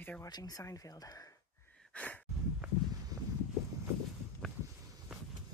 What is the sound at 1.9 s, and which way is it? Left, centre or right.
Speech, left.